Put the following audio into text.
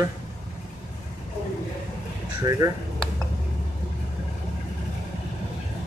Trigger.